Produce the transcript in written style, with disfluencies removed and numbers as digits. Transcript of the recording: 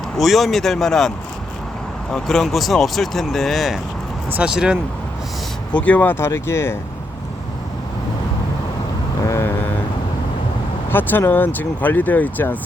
오염이 될 만한 그런 곳은 없을 텐데, 사실은 보기와 다르게 하천은 지금 관리되어 있지 않습니다.